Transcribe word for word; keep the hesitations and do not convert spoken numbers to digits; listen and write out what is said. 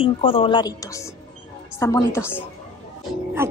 Cinco dolaritos. Están bonitos.